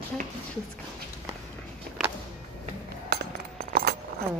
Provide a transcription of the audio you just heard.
Let's go.